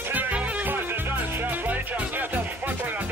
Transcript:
Un pas de dans se află aici, în Piața Sfatului.